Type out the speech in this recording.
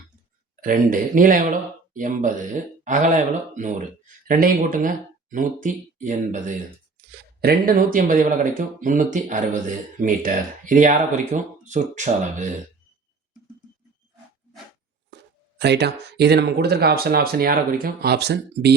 2. நீளம் எவ்வளோ? 80. அகலம் எவ்வளோ? 100. ரெண்டையும் கூட்டுங்க, 180. ரெண்டு 180 எவ்வளோ கிடைக்கும்? 360 மீட்டர். இது யாரை குறிக்கும்? சுற்றளவு. ரைட்டா? இது நம்ம கொடுத்துருக்க ஆப்ஷன் யாரை குறிக்கும்? Option B.